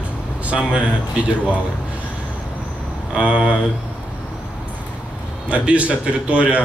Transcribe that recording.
Саме підірвали. А після територія.